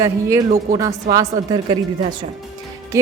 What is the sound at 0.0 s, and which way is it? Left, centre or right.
Speech, centre.